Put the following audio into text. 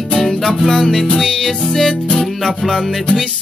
In the planet we sit, in the planet we.